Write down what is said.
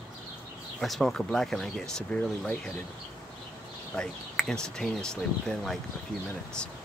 I smoke a black and I get severely lightheaded, like instantaneously within like a few minutes.